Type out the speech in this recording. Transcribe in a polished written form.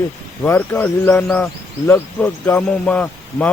દ્વારકા જિલ્લાના લગભગ ગામોમાં.